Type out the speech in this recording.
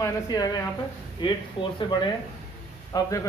Minus ही आएगा यहाँ पे, 8 4 से बड़े हैं। अब देखो।